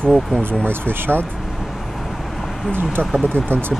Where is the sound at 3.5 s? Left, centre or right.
Right.